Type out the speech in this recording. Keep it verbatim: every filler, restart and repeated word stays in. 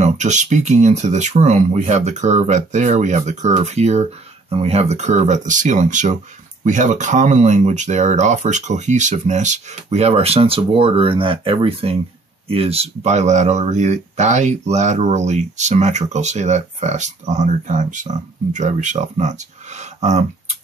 Know, just speaking into this room, we have the curve at there, we have the curve here, and we have the curve at the ceiling. So we have a common language there. It offers cohesiveness. We have our sense of order in that everything is bilaterally, bilaterally symmetrical. Say that fast a hundred times. Uh, drive yourself nuts. Um,